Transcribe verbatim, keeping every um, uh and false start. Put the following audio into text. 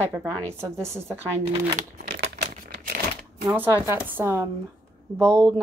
Type of brownie, so this is the kind you need. And also I got some bold.